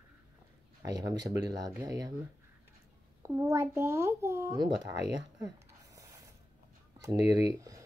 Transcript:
Ayah mah bisa beli lagi ayah mah. Buat Dede. Ini buat ayah lah. Sendiri.